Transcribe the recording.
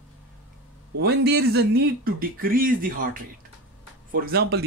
When there is a need to decrease the heart rate, for example, the